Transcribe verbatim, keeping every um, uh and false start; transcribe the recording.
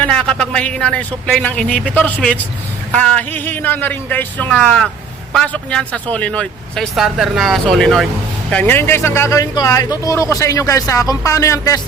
Na kapag mahina na yung supply ng inhibitor switch, ah, hihina na rin guys yung ah, pasok niyan sa solenoid, sa starter na solenoid. Yan. Ngayon guys, ang gagawin ko, ah, ituturo ko sa inyo guys ah, kung paano yung test.